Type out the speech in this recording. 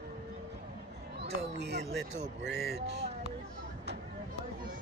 The wee little bridge.